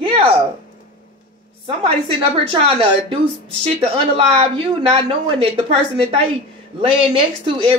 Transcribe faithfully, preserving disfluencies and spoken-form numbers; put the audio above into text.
Yeah. Somebody sitting up here trying to do shit to unalive you, not knowing that the person that they laying next to every